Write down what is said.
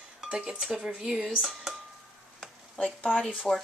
That gets good reviews, like Bodyforte.